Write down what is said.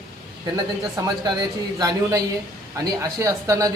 त्यांना त्यांच्या समाजकार्याची जाणीव नाही आहे आणि असे असताना.